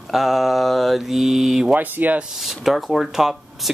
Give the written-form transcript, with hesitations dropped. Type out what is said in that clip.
The YCS Darklord top